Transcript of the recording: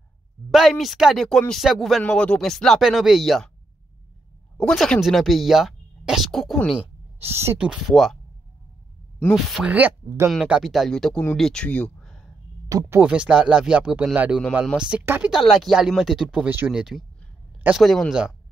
Bay Miskaden komisè gouvènman Pòtoprens lapè nan peyi a. Ou konn sa k fè m di nan peyi a? Èske w konnen si tout fwa nou frèt gang nan kapital yo tankou nou detwi yo, tout pwovens la, lavi ap reprann ladan yo nòmalman, se kapital la ki alimante tout pwovens yo nèt wi. Èske w te konn sa?